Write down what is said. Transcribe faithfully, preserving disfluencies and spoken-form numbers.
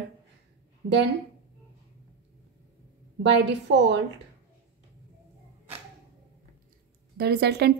Then by default the resultant.